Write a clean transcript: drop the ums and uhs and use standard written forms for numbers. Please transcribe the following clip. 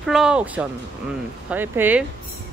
플라워 옥션, 타이페이.